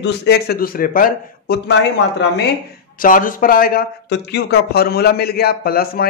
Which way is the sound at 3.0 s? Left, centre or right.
Left.